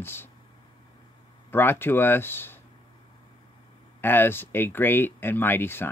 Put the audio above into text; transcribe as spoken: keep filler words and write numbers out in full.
Brought to us as a great and mighty sign.